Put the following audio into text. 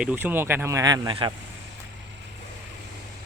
ดูชั่วโมงการทำงานนะครับ